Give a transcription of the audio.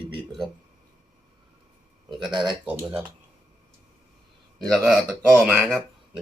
บีบนะครับ มันก็ได้กลมนะครับ นี่เราก็เอาตะกร้อมาครับ